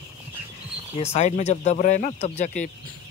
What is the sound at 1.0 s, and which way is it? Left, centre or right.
Speech, left.